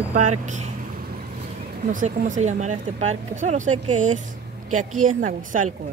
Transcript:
Parque. No sé cómo se llamará este parque. Solo sé que aquí es Nahuizalco,